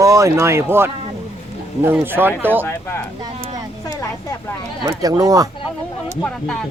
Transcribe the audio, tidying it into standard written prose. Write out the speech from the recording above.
อ้ย หน่อยโพด 1 ช้อนโต๊ะ ใส่หลายแซ่บหลาย มันจังนัว เอาหนู เอาหนูกวาดน้ำตาล